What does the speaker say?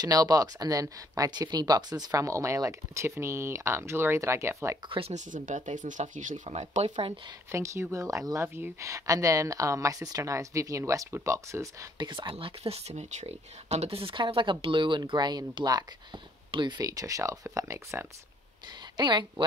Chanel box, and then my Tiffany boxes from all my like Tiffany jewelry that I get for like Christmases and birthdays and stuff, usually from my boyfriend. Thank you, Will. I love you. And then my sister and I's Vivienne Westwood boxes, because I like the symmetry. But this is kind of like a blue and gray and black blue feature shelf, if that makes sense. Anyway,